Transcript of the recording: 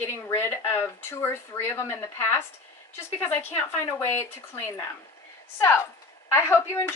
Getting rid of 2 or 3 of them in the past just because I can't find a way to clean them. So I hope you enjoy.